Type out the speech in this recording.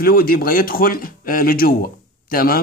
Fluid يبغى يدخل لجوا، تمام.